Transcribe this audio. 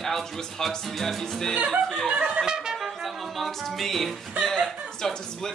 Aldous Huxley, I be standing here, and who knows I'm amongst me. Yeah, start to split.